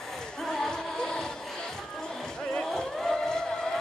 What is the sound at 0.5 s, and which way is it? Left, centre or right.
Music, centre.